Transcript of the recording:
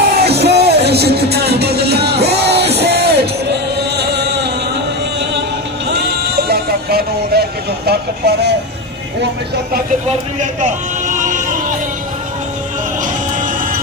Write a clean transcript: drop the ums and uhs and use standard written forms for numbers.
अल्लाह का कानून है कि जो ताकतवर है वो हमेशा ताकतवर नहीं रहता।